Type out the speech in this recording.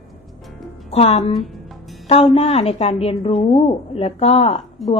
ความ ก้าวหน้าในการเรียนรู้ แล้วก็รวม